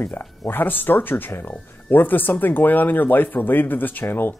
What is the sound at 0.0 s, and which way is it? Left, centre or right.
Speech, left.